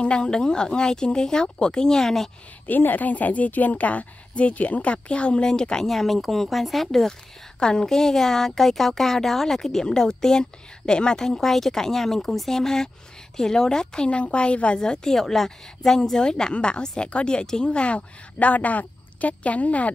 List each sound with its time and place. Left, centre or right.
0.0 s speech: centre
2.6 s a woman's voice: left; by 5.9 s centre
5.9 s a woman's voice: centre; by 19.9 s left